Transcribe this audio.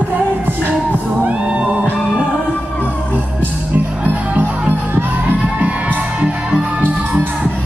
갈지도 몰라.